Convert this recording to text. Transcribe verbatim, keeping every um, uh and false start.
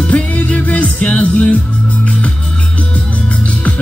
Paint your gray skies blue.